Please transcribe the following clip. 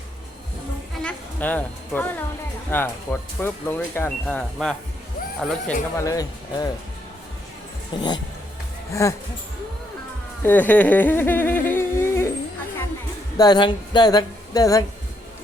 อันนะ เออกด เอาลงได้เหรอ กดปุ๊บลงด้วยกัน มาเอารถเข็นเข้ามาเลย เออเป็นไง เอาชั้นไหน ได้ทั้ง